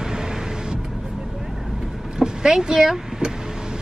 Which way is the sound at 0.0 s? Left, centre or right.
Centre.